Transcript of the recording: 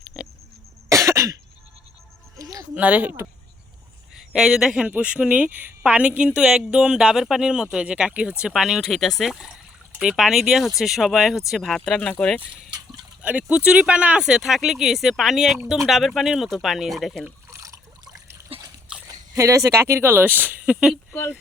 না রে একটু। এই যে দেখেন পুষ্কুনি পানি কিন্তু একদম ডাবের পানির মতো। এই যে কাকি হচ্ছে পানি উঠাইতেছে, তো এই পানি দিয়ে হচ্ছে সবাই হচ্ছে ভাত রান্না করে। আরে কুচুরি পানা আছে, থাকলে কি হয়েছে, পানি একদম ডাবের পানির মতো পানি। এই যে দেখেন, এটা হচ্ছে কাকির কলস।